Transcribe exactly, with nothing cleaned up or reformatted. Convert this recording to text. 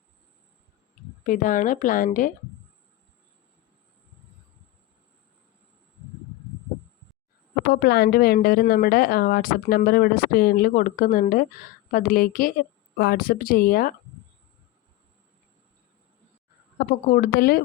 അപ്പോൾ ഇതാണ് പ്ലാന്റ്. അപ്പോൾ പ്ലാന്റ് വേണ്ടവർ നമ്മുടെ വാട്സപ്പ് നമ്പർ ഇവിടെ സ്ക്രീനിൽ കൊടുക്കുന്നുണ്ട്. അപ്പോൾ അതിലേക്ക് വാട്സപ്പ് ചെയ്യുക. അപ്പോൾ കൂടുതൽ.